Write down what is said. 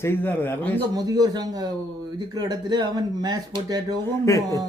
செய்தார் அவரே. அங்க முதியோர் சங்க இருக்கிற இடத்துல அவன் மேஷ் பொட்டேட்டோவும்.